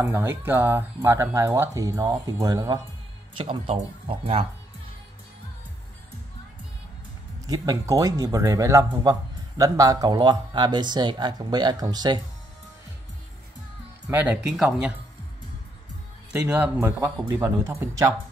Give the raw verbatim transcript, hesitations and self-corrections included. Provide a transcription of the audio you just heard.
Ngàn X ba trăm hai mươi oát thì nó tuyệt vời lắm đó. Chất âm tụ ngọt ngào. Ghép bằng cối như bờ bảy lăm vân vân. Đánh ba cầu loa a bê xê, A cộng B, A cộng C. Máy đẹp kiến công nha. Tí nữa mời các bác cùng đi vào nội thất bên trong.